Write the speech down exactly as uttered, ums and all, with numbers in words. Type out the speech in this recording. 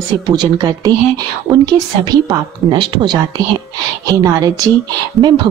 से पूजन करते हैं उनके सभी पाप नष्ट हो जाते हैं। हे नारद जी, मैं।